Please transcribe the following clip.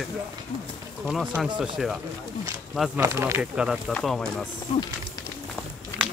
この産地としてはまずまずの結果だったと思います。